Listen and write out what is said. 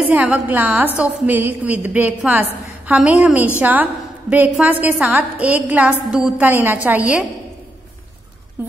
Have a glass of milk with breakfast. हमें हमेशा breakfast के साथ एक ग्लास दूध का लेना चाहिए।